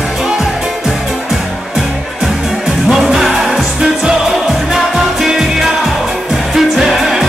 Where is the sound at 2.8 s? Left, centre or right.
Centre.